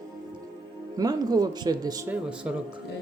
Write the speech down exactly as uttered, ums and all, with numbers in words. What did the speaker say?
Манго взагалі дешеве, сорок.